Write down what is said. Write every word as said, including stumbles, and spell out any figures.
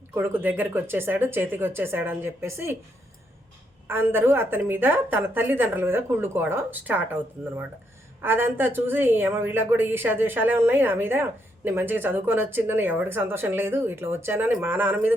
కొడుకు దగ్గరికి వచ్చేసాడు, చేతికి వచ్చేసాడు అని చెప్పేసి అందరూ అతని మీద, తన తల్లిదండ్రుల మీద కుళ్ళుకోవడం స్టార్ట్ అవుతుందన్నమాట. అదంతా చూసి ఏమో వీళ్ళకి కూడా ఈర్ష్యాద్వేషాలే ఉన్నాయి నా మీద, నేను మంచిగా చదువుకొని వచ్చిందని ఎవరికి సంతోషం లేదు, ఇట్లా వచ్చానని మా నాన్న మీద.